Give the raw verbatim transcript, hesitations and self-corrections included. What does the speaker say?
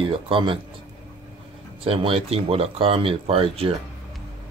Leave a comment. Tell me what you think about the cornmeal porridge here.